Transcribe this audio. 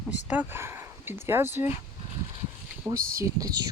Ось так підв'язую у сіточку.